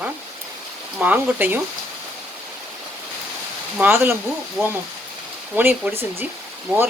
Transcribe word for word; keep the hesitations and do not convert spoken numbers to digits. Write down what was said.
மாங்கொட்டையும் மாதுளம்பூ, ஓமம் மூணையும் பொடி செஞ்சு மோர்.